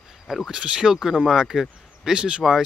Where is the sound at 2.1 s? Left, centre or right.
Right.